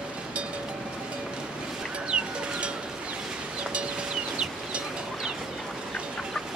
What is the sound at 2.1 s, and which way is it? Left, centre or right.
Bird, right.